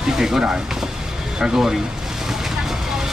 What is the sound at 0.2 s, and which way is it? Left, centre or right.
Speech, centre.